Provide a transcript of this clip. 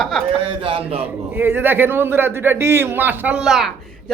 এই যে আন্ডা। এই যে দেখেন বন্ধুরা, দুইটা ডিম, মাশাল্লাহ।